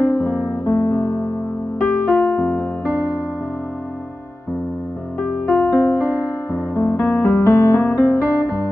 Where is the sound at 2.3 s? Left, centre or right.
Left.